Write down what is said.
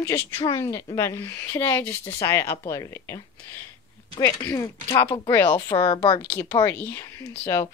Just trying to, but today I just decided to upload a video. Top a grill for a barbecue party. So.